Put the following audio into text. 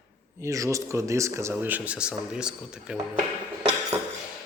І жорсткого диска залишився сам диск, отаке у нього.